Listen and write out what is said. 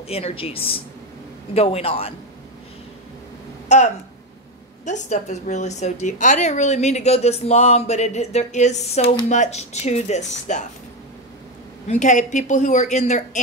Energies going on. This stuff is really so deep. I didn't really mean to go this long, but there is so much to this stuff. Okay, people who are in their